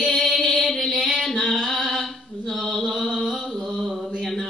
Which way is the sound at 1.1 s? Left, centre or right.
Centre.